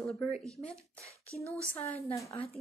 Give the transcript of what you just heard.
Silver. Amen. Kinusa ng ating